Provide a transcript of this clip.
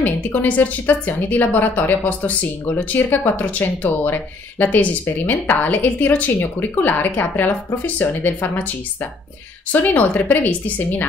Con esercitazioni di laboratorio a posto singolo, circa 400 ore, la tesi sperimentale e il tirocinio curriculare che apre alla professione del farmacista. Sono inoltre previsti seminari.